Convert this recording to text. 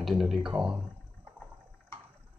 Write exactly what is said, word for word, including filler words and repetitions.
Identity column.